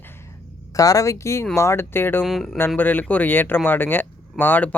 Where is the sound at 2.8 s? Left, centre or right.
Left.